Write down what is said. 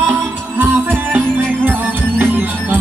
หาแฟนไม่คล่อง